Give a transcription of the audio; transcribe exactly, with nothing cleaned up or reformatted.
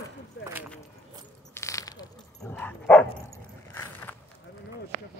I don't know. It's